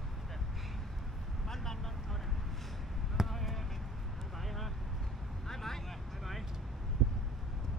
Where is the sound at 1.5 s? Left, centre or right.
Centre.